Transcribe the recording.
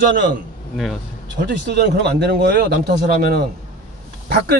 네, 맞아요. 절대 지도자는 그러면 안 되는 거예요. 남 탓을 하면은. 박근혜.